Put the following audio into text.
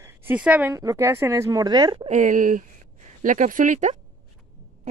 Si saben, lo que hacen es morder la capsulita.